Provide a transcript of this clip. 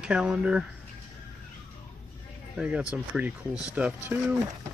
Calendar. They got some pretty cool stuff too.